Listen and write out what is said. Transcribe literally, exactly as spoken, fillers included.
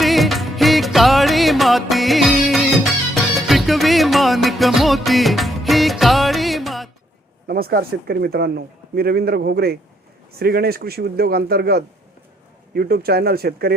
ही काळी माती पिकवी माणिक मोती, ही काळी माती. नमस्कार शेतकरी मित्रांनो, मी रवींद्र घोगरे, श्री गणेश कृषी उद्योग अंतर्गत यूट्यूब चॅनल शेतकरी.